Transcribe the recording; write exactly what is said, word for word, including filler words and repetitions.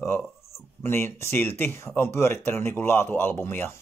Niin silti on pyörittänyt niin kuin laatualbumia.